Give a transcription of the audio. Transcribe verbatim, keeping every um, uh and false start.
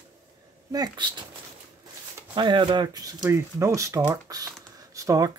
Next, I had actually no stocks stock.